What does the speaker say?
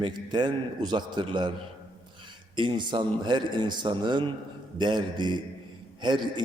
Uzaktırlar. İnsan, her insanın derdi, her